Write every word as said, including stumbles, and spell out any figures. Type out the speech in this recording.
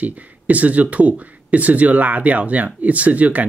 一吃就吐，一吃就拉掉，这样一吃就感。